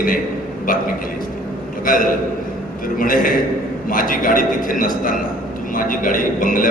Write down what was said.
ने बातमी केली असती. म्हटलं, काय झालं? तर म्हणे, माझी गाडी तिथे नसताना तू माझी गाडी बंगल्या.